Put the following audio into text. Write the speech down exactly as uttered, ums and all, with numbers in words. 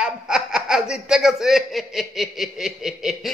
জিততে গেছে।